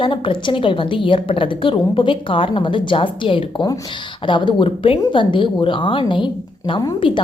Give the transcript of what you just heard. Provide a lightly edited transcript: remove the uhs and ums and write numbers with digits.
பிரச்சனைகள் வந்து ஏற்படுறதுக்கு ரொம்பவே காரணம் வந்து ஜாஸ்தியாக இருக்கும். அதாவது ஒரு பெண் வந்து ஒரு ஆணை நம்பி தான்.